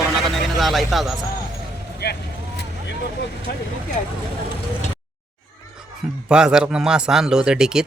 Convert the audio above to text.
आता नवीन झाला आहे ताजा असा. बाजारातनं मासा आणलं होतं डिकीत.